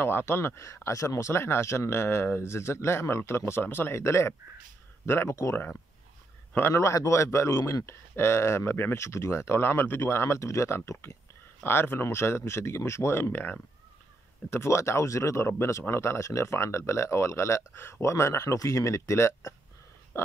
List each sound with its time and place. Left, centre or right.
0.0 s speech: left
6.7 s speech: left
14.5 s speech: left